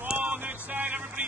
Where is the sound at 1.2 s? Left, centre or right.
Right.